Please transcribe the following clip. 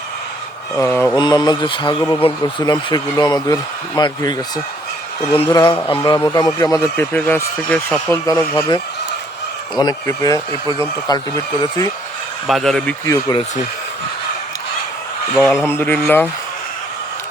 অন্যান্য যে শাকও বপন করছিলাম সেগুলো আমাদের মার খেয়ে গেছে। তো বন্ধুরা, আমরা মোটামুটি আমাদের পেঁপে গাছ থেকে সফলজনকভাবে অনেক পেঁপে এ পর্যন্ত কাল্টিভেট করেছি, বাজারে বিক্রিও করেছি এবং আলহামদুলিল্লাহ।